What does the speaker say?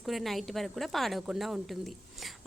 కూడా నైట్ వరకు కూడా పాడవకుండా ఉంటుంది.